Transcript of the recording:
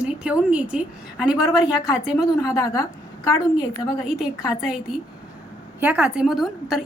ठेवून घ्यायची आणि बरोबर ह्या खाचेमधून हा धागा काढून घ्यायचा. बघा इथे एक खाचा आहे, ती ह्या खाचेमधून तर.